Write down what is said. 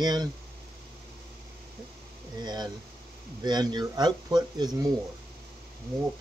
In, and then your output is more.